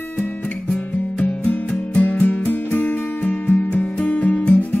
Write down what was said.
(no speech)